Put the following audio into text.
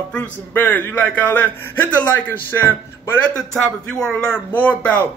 Fruits and berries. You like all that? Hit the like and share. But at the top, if you want to learn more about